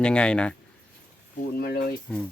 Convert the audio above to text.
ยังไงนะ ปูนมาเลย